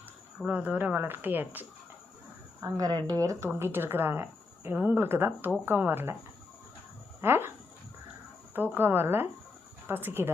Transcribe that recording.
இவ்வளோ தூரம் வளர்த்தியாச்சு. அங்கே ரெண்டு பேரும் தூங்கிட்டு இருக்கிறாங்க. இவங்களுக்கு தான் தூக்கம் வரல. ஆ, தூக்கம் வரல, பசிக்குதா?